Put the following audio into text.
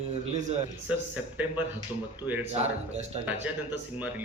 Release? Sir, September 19, 2000 guest ಆಗಿ? ರಾಜ್ಯಾದ್ಯಂತ cinema.